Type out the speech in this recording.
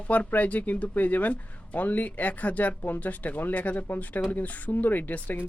Offer প্রাইজে কিন্তু পেয়ে যাবেন অনলি 1050 টাকা। অনলি 1050 টাকা হলে কিন্তু সুন্দর এই ড্রেসটা কিন্তু।